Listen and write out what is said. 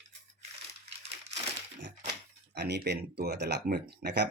อันนี้เป็นตัวตลับหมึกนะครับ